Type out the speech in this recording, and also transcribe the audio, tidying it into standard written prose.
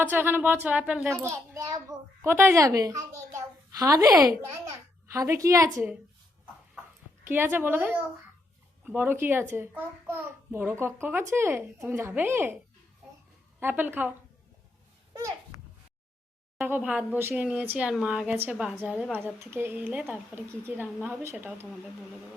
বসো এখানে বসো, অ্যাপেল দেবো। কোথায় যাবে? হাদে? হাদে কি আছে? কি আছে বলো তো? বড় কি আছে? বড় কক আছে। তুমি যাবে? অ্যাপেল খাও। দেখো ভাত বসিয়ে নিয়েছি, আর মা গেছে বাজারে। বাজার থেকে এলে তারপরে কি কি রান্না হবে সেটাও তোমাদের বলে দেবো।